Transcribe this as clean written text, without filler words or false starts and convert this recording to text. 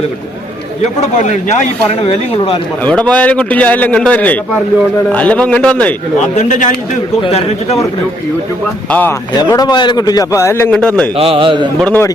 കിട്ടും. എവിടെ പോയാലും ഞാൻ ഈ പറയുന്ന വില നിങ്ങളോട് ആരും പറയില്ല. എവിടെ പോയാലും കിട്ടില്ല. അല്ല, ഇങ്ങോട്ട് വരുന്നേ. അല്ല, ഇപ്പൊ ഇങ്ങോട്ട് വന്നേ. അതുകൊണ്ട് ഞാൻ ഇത് തെരഞ്ഞെടുത്തിട്ടാ പറഞ്ഞത്. ആ, എവിടെ പോയാലും കിട്ടില്ല. അപ്പൊ അല്ല, ഇങ്ങോട്ട് വന്നേ, ഇവിടുന്ന്.